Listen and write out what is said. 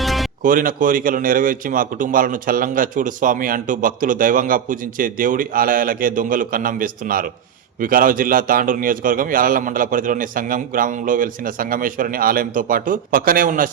కోరిన కోరికలు నెరవేర్చి మా కుటుంబాలను చల్లంగా చూడు స్వామి అంటూ భక్తులు దైవంగా పూజించే దేవుడి ఆలయాలకే దొంగలు కన్నం వేస్తున్నారు. వికారాబాద్ జిల్లా తాండూరు నియోజకవర్గం యాలాల మండల పరిధిలోని సంగం గ్రామంలో వెలిసిన సంగమేశ్వరుని ఆలయంతో పాటు పక్కనే ఉన్న